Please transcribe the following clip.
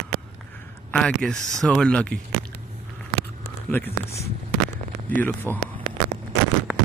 I get so lucky. Look at this. Beautiful.